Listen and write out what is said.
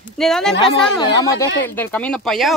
¿De dónde empezamos? Le damos del camino para allá.